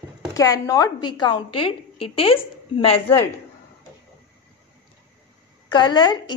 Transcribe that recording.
Cannot be counted, it is measured. Color